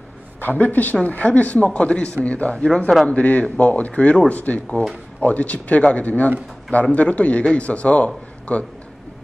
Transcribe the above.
담배 피시는 heavy smoker들이 있습니다. 이런 사람들이 뭐 어디 교회로 올 수도 있고 어디 집회에 가게 되면 나름대로 또 예가 있어서 그